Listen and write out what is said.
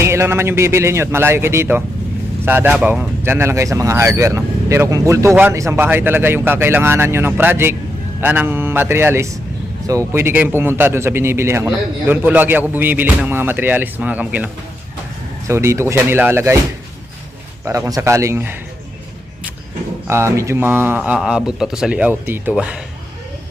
Lang naman yung bibilhin nyo at malayo kayo dito sa Davao, dyan na lang kayo sa mga hardware, no? Pero kung bultuhan, isang bahay talaga yung kakailanganan nyo ng project, ng materialis. So pwede kayong pumunta doon sa binibilihan ko, no? Doon po lagi ako bumibili ng mga materialis, mga kamukil, no? So dito ko siya nilalagay para kung sakaling medyo maaabot pa to sa layout dito ba.